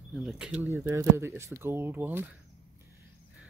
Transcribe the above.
And the Achillea there, it's the gold one.